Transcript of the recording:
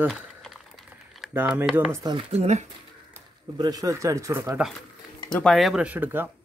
Damage വന്ന സ്ഥലത്ത് ഇങ്ങനെ ബ്രഷ് വെച്ച് അടിച്ചു കൊടുക്കാം കേട്ടോ. ഒരു പഴയ ബ്രഷ് എടുക്കുക.